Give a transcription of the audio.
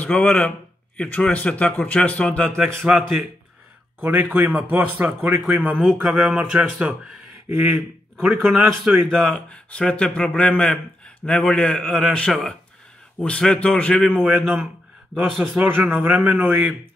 Razgovara i čuje se tako često, onda tek shvati koliko ima posla, koliko ima muka veoma često i koliko nastoji da sve te probleme, nevolje rešava. Uz sve to živimo u jednom dosta složenom vremenu i